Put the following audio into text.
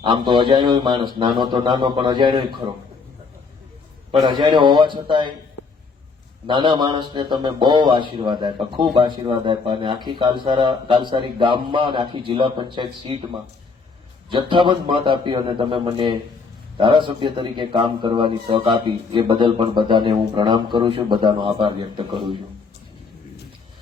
આમ તો અજાણ્યો માણસ, નાનો તો નાનો પણ અજાણ્યો ખરો, પણ અજાણ્યો હોવા છતાંય નાના માણસને તમે બહુ આશીર્વાદ આપ્યા, ખૂબ આશીર્વાદ આપ્યા અને આખી કાલસારી ગામમાં અને આખી જિલ્લા પંચાયત સીટમાં જથ્થાબંધ મત આપી અને તમે મને ધારાસભ્ય તરીકે કામ કરવાની તક આપી, એ બદલ પણ બધાને હું પ્રણામ કરું છું, બધાનો આભાર વ્યક્ત કરું છું.